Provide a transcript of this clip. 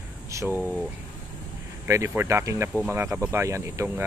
So ready for docking na po mga kababayan itong